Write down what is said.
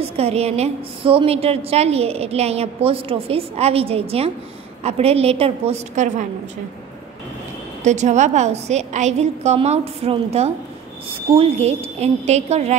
કરી અને 100 મીટર ચાલીએ એટલે અહીંયા પોસ્ટ ઓફિસ આવી જાય, જ્યાં આપણે લેટર પોસ્ટ કરવાનો છે. તો જવાબ આવશે, "I will come out from the school gate and take a right."